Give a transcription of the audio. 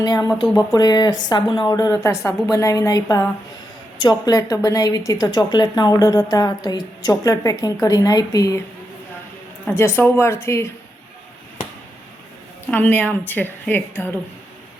ને આમ હતું, બપોરે સાબુના ઓર્ડર હતા, સાબુ બનાવીને આપ્યા. ચોકલેટ બનાવી હતી તો ચોકલેટના ઓર્ડર હતા, તો એ ચોકલેટ પેકિંગ કરીને આપી. આજે સવારથી આમને આમ છે એક ધારું.